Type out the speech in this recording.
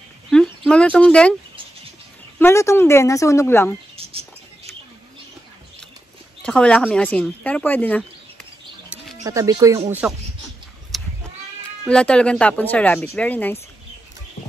Malutong din. Malutong din. Nasunog lang. Tsaka wala kaming asin. Pero pwede na. Katabi ko yung usok. Wala talagang tapon sa rabbit. Very nice.